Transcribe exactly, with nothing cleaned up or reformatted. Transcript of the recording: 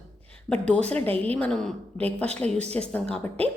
But దోశలు daily మనం బ్రేక్ఫాస్ట్లో యూస్ చేస్తాం కాబట్టి.